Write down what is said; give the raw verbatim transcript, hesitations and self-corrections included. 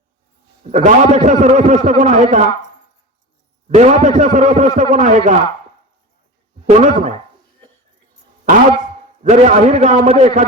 गावापेक्षा सर्वश्रेष्ठ कोण आहे का? देवापेक्षा सर्वश्रेष्ठ कोण आहे का? कोणच नाही. आज जर या अहिर गावामध्ये एखादी